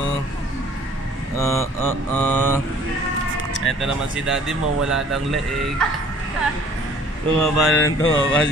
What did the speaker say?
Ito naman si daddy mo, wala nang leeg. Tumaba na ng tumaba.